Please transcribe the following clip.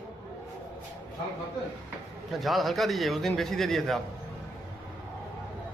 झाल हल्का दीजिए, उस दिन बेसी दे दिए थे आप।